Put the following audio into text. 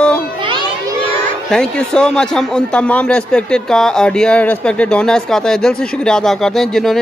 Thank you so much. हम उन तमाम रेस्पेक्टेड का, dear respected donors का तहे दिल से शुक्रिया अदा करते हैं जिन्होंने।